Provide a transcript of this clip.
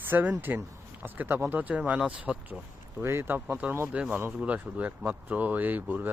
17। আজকে তাপমাত্রা হচ্ছে -17। তো এই তাপমাত্রার মধ্যে মানুষগুলো শুধু একমাত্র এই ভোরবেলা।